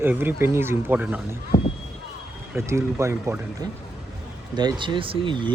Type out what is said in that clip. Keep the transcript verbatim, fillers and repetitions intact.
Every penny is important అండి, ప్రతి రూపాయి ఇంపార్టెంట్. దయచేసి.